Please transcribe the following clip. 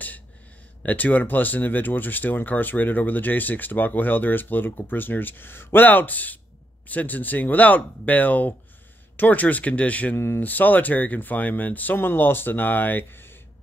That 200 plus individuals are still incarcerated over the J6 debacle, held there as political prisoners without sentencing, without bail, torturous conditions, solitary confinement, someone lost an eye.